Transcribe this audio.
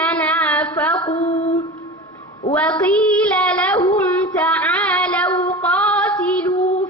نافقوا وقيل لهم تعالوا قاتلوا.